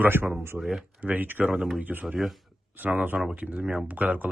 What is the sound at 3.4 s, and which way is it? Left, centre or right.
Speech, right.